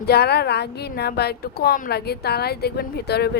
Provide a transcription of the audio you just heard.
যারা রাগী না বা একটু কম রাগী তারাই দেখবেন ভিতরে।